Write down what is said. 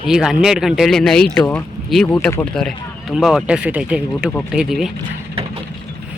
ಈಗ 12 ಗಂಟೆಯಲ್ಲಿ ನೈಟು ಈಗ ಊಟ ಕೊಡ್ತಾರೆ. ತುಂಬ ಹೊಟ್ಟೆ ಹಸಿತೈತೆ, ಈಗ ಊಟಕ್ಕೆ ಹೋಗ್ತಾ ಇದ್ದೀವಿ.